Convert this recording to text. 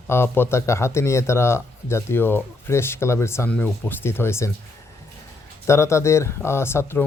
পতাকা হাতে নিয়ে তারা জাতীয় প্রেস ক্লাবের সামনে উপস্থিত হয়েছেন। তারা তাদের ছাত্র।